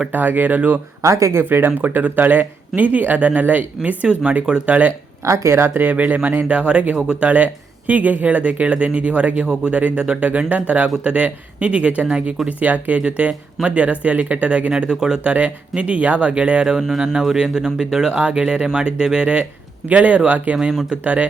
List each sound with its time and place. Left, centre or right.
0.1 s speech: right
1.0 s speech: right
1.4 s speech: right
1.8 s speech: right
3.8 s speech: right
5.2 s speech: right
5.6 s speech: right; by 7.3 s centre
7.3 s speech: right
14.7 s speech: centre
15.3 s speech: right